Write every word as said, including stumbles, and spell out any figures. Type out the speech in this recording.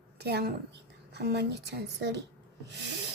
대한 겁니다. 반만 유치원 쓰리.